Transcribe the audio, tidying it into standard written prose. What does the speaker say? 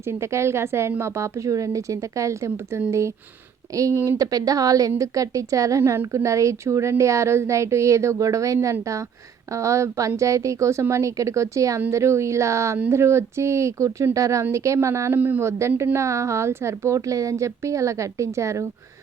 చింతకాయలు కాసాయండి. మా పాప చూడండి చింతకాయలు తెంపుతుంది. ఇంత పెద్ద హాల్ ఎందుకు కట్టించారని అనుకున్నారు. ఇది చూడండి, ఆ రోజు నైట్ ఏదో గొడవైందంట. పంచాయతీ కోసమని ఇక్కడికి వచ్చి అందరూ ఇలా అందరూ వచ్చి కూర్చుంటారు. అందుకే మా నాన్న మేము వద్దంటున్న ఆ హాల్ సరిపోవట్లేదని చెప్పి అలా కట్టించారు.